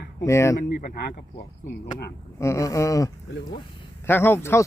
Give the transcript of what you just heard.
แม่น มันมีปัญหากับพวกซุ่มโรงงาน เออเออเออเออ ก็เลยว่า ถ้าเฮา